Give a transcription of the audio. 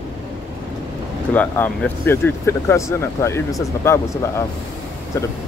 Cause like you have to be a Jew to fit the curses in it. Like even says in the Bible, so like so the